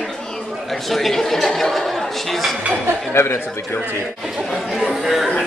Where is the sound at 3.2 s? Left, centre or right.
Left.